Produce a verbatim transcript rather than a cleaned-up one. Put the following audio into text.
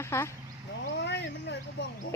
นะคะ น้อยมันหน่อยก็บ้อง